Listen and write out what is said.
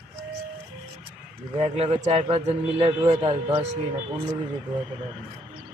যদি এক লগে 4-5 জন মিলে ডুবাই তাহলে 10 কেজি না 15 কেজি ডুবাইতে পারবেন।